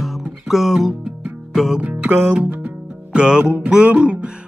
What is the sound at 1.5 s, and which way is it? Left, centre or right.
Speech, centre.